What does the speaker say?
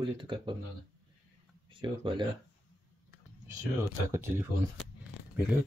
Это как вам надо. Все, вуаля. Все, вот так вот телефон берете.